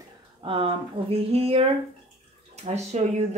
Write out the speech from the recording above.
Over here, I show you